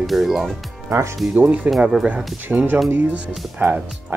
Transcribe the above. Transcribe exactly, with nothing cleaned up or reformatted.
Very long. Actually, the only thing I've ever had to change on these is the pads. I